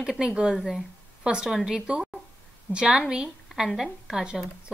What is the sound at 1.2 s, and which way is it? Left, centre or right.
A woman's voice, centre.